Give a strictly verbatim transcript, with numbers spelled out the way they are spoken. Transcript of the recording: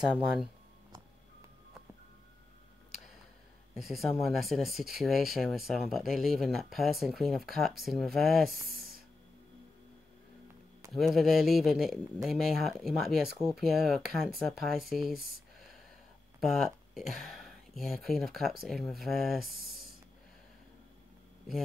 Someone. This is someone that's in a situation with someone, but they're leaving that person. Queen of Cups in reverse. Whoever they're leaving, it, they may have, it might be a Scorpio or a Cancer, Pisces, but yeah, Queen of Cups in reverse. Yeah.